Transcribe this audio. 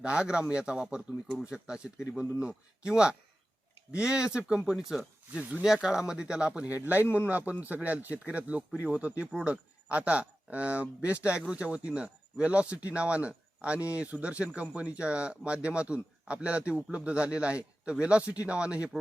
10 ग्राम याचा वापर तुम्ही करू शकता शेतकरी बंधूंनो. किंवा BASF कंपनीचं जे जुन्या काळामध्ये त्याला आपण हेडलाईन म्हणून आपण सगळ्या शेतकऱ्यात लोकप्रिय होतं ते प्रोडक्ट आता बेस्ट ॲग्रोच्या वतीनं वेलॉसिटी नावानं आणि सुदर्शन कंपनीच्या माध्यमातून आपल्याला ते उपलब्ध झालेलं आहे. तर वेलॉसिटी नावानं हे प्रोडक्ट.